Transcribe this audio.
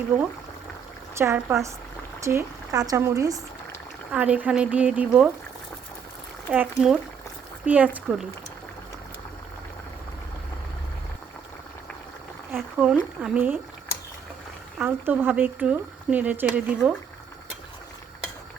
দিব 4-5টি কাঁচামরিচ, আর এখানে দিয়ে দিব এক মুঠ পেঁয়াজ কলি। এখন আমি আলতোভাবে একটু নেড়ে চেড়ে দিব।